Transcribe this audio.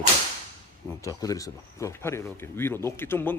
자, 그대로 있어봐. 그 팔이 이렇게 위로 높게 좀.